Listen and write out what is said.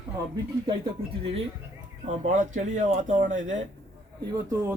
ಬೆಂಕಿ ಕಾಯ್ತಾ ಕೂತಿದ್ದೀವಿ. ಭಾಳ ಚಳಿಯ ವಾತಾವರಣ ಇದೆ ಇವತ್ತು.